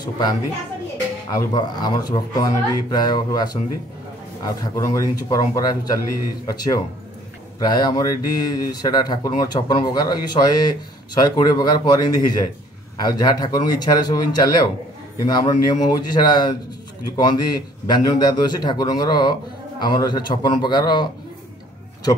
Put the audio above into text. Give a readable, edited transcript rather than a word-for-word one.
ସବୁ ପାଆନ୍ତି। ଆଉ ଆମର ସବୁ ଭକ୍ତମାନେ ବି ପ୍ରାୟ ସବୁ ଆସନ୍ତି। ଆଉ ଠାକୁରଙ୍କର ଏମିତି ପରମ୍ପରା ସବୁ ଚାଲି ଅଛି। ଆଉ ପ୍ରାୟ ଆମର ଏଇଠି ସେଇଟା ଠାକୁରଙ୍କର 56 ପ୍ରକାର କି 100 120 ପ୍ରକାର ପରେ ଏମିତି ହେଇଯାଏ। ଆଉ ଯାହା ଠାକୁରଙ୍କ ଇଚ୍ଛାରେ ସବୁ ଏମିତି ଚାଲେ। ଆଉ କିନ୍ତୁ ଆମର ନିୟମ ହେଉଛି ସେଇଟା ଯେଉଁ କହନ୍ତି ବ୍ୟଞ୍ଜନ ଦ୍ୱାଦଶୀ, ଠାକୁରଙ୍କର ଆମର ସେ 56 ପ୍ରକାର।